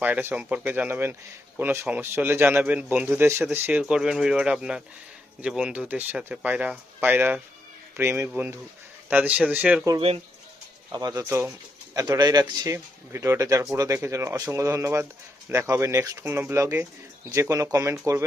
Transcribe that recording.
পায়রা সম্পর্কে জানাবেন, কোনো সমস্যা হলে জানাবেন, বন্ধুদের সাথে শেয়ার করবেন ভিডিওটা, আপনার যে বন্ধুদের সাথে পায়রা পায়রা প্রেমী বন্ধু তাদের সাথে শেয়ার করবেন। আপাতত এতটাই রাখছি। ভিডিওটা যারা পুরো দেখেছেন অসংখ্য ধন্যবাদ। দেখা হবে নেক্সট কোনো ব্লগে। যে কোনো কমেন্ট করবেন।